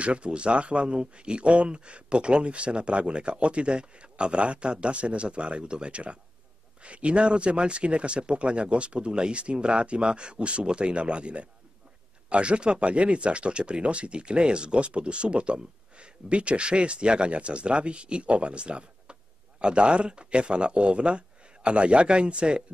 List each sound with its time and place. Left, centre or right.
0.0 s speech: right